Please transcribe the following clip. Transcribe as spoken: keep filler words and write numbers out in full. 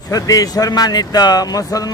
সুধী সম্মানিত মুসলমান।